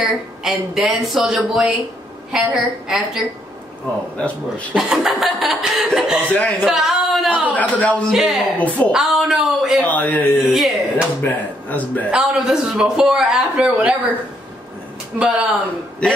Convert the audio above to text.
And then Soulja Boy had her after. Oh, that's worse. Oh, see, I ain't know. So I don't know. I thought that was his baby mama before. I don't know if. Oh, yeah. That's bad. That's bad. I don't know if this was before, after, whatever. But.